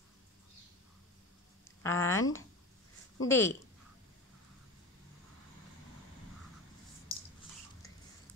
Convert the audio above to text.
and day.